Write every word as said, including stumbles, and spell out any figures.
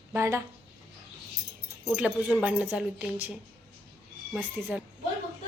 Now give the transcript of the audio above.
भांडा. उठल्यापासून भांडणं चालू आहेत त्यांची, मस्ती चालू. बोल फक्त.